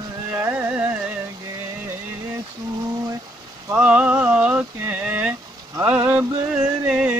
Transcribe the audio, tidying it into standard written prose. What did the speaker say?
गेसुए पाके अबरे।